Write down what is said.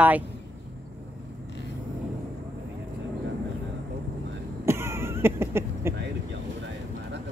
Ai? Được dậu đây.